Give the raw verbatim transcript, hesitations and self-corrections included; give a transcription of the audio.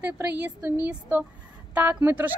Приїзд у місто. Так, ми трошки.